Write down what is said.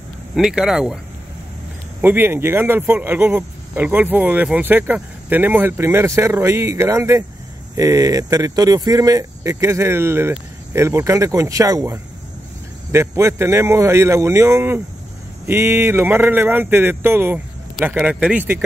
Nicaragua. Muy bien, llegando al Golfo de Fonseca, tenemos el primer cerro ahí grande, territorio firme, que es el volcán de Conchagua. Después tenemos ahí la Unión y lo más relevante de todo, las características.